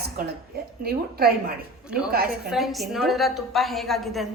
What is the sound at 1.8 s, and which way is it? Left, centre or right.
A woman's voice, centre.